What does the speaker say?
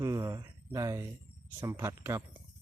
พื่อได้สัมผัสกับ